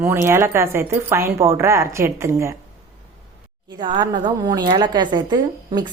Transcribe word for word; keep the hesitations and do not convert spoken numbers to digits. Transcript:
மூணு ஏலக்காய் சேர்த்து ஃபைன் பவுடரை அரைச்சி எடுத்துங்க. இது ஆறுனதும் மூணு ஏலக்காய் சேர்த்து மிக்ஸ்.